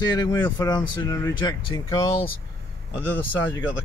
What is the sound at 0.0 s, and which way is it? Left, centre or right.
Speech, centre.